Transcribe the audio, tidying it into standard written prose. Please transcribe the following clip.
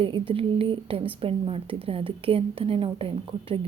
ಇದರಲ್ಲಿ time spend ಮಾಡ್ತಿದ್ರೆ, ಅದಕ್ಕೆ ಅಂತಲೇ ನಾವು ಟೈಮ್ ಕೊಟ್ಟರೆ.